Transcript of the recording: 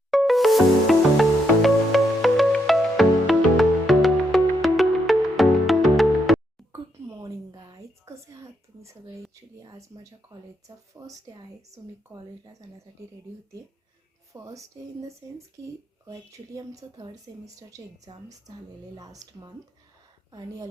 Good morning guys, कसे आहात तुम्ही सगळे? ॲक्च्युली आज माझ्या कॉलेजचा फर्स्ट डे आहे, सो मी कॉलेजला जाण्यासाठी रेडी होते. First day in the sense की ॲक्च्युली आमचं थर्ड सेमिस्टरचे एक्झाम्स झालेले लास्ट मंथ आणि.